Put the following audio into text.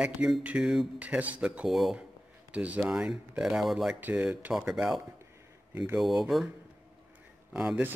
Vacuum tube Tesla coil design that I would like to talk about and go over. This